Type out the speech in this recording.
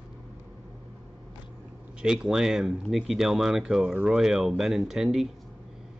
Jake Lamb, Nicky Delmonico, Arroyo, Benintendi.